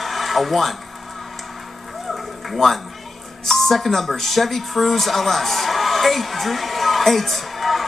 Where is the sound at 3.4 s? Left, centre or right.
Centre.